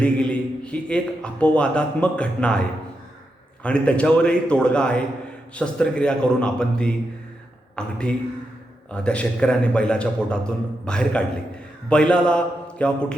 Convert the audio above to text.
गेली ही एक अपवादात्मक घटना आहे आणि त्याच्यावरही तोडगा आहे. शस्त्रक्रिया करून आपण ती अंगठी त्या शेतकऱ्याने बैलाच्या पोटातून बाहेर काढली. बैलाला किंवा कुठल्या.